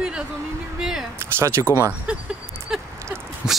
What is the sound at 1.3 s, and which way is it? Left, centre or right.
Speech, right.